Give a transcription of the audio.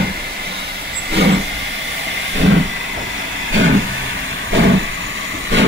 (no speech)